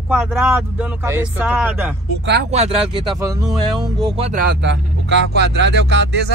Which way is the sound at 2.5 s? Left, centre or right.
Right.